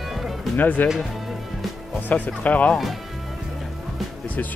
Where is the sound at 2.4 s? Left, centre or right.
Left.